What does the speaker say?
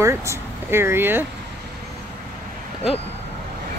Area. Oh.